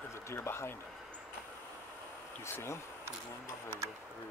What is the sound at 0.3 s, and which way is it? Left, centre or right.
Speech, left.